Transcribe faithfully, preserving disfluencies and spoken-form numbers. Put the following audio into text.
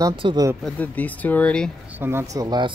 Down to the, I did these two already, so I'm down to the last.